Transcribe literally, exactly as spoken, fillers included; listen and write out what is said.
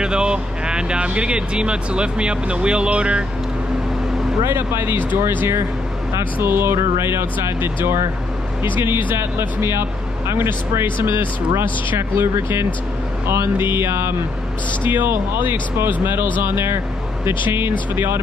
Though, and I'm gonna get Dima to lift me up in the wheel loader right up by these doors here. That's the loader right outside the door. He's gonna use that, lift me up. I'm gonna spray some of this Rust Check lubricant on the um, steel, all the exposed metals on there, the chains for the auto.